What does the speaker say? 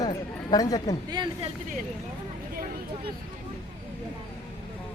ఎడం చెక్కండి. తీయండి, సెల్ఫీ తీయండి.